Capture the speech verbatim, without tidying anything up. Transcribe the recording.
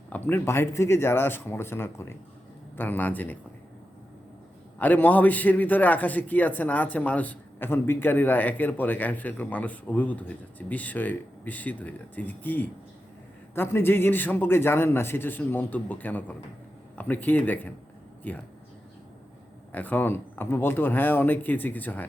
আপনার বাইরে থেকে যারা সমালোচনা করে তারা না জেনে করে। আরে মহাবিশ্বের ভিতরে আকাশে কি আছে না আছে, মানুষ এখন বিজ্ঞানীরা একের পর এক একের পর মানুষ অভিভূত হয়ে যাচ্ছে, বিস্ময়ে বিস্মিত হয়ে যাচ্ছে যে কী। তা আপনি যেই জিনিস সম্পর্কে জানেন না সেটার সঙ্গে মন্তব্য কেন করবেন? আপনি খেয়ে দেখেন কি হয়। এখন আপনি বলতে পারেন হ্যাঁ অনেক খেয়েছি কিছু হয়।